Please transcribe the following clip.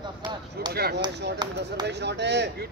Shot है मुदस्सर भाई, shot है।